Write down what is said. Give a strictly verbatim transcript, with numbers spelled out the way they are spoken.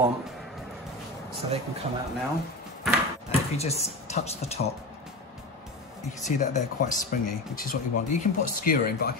So they can come out now. And if you just touch the top, you can see that they're quite springy, which is what you want. You can put a skewer in, but I